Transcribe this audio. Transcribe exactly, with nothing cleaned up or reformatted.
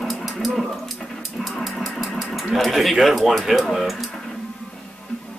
Yeah, you did good one hit left.